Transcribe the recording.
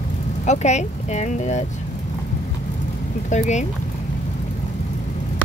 Okay, and let's play game.